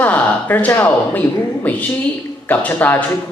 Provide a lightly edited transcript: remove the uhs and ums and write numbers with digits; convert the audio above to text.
ถ้าพระเจ้าไม่รู้ไม่ชี้กับชะตาชีวิต